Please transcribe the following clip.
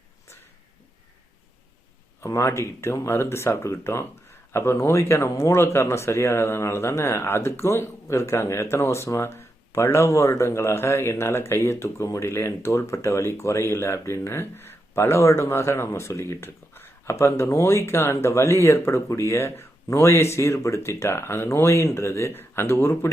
மாட்டிக்கிட்டும் மருந்து சாப்பிட்டுக்கிட்டோம். அப்போ நோய்க்கான மூல காரணம் சரியாகாதனால தானே அதுக்கும் இருக்காங்க. எத்தனை வருஷமாக? பல வருடங்களாக என்னால் கையை தூக்க முடியல, என் தோள்பட்ட வலி குறையலை அப்படின்னு பல வருடமாக நம்ம சொல்லிக்கிட்டு இருக்கோம். அப்போ அந்த நோய்க்கு அந்த வலி ஏற்படக்கூடிய நோயை சீர்படுத்திட்டா அந்த நோயின்றது அந்த உருப்படி.